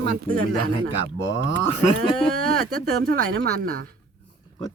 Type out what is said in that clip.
มันเตือน ไม่อยากให้กลับบ่ เออ จะเติมเท่าไหร่น้ำมันน่ะ ก็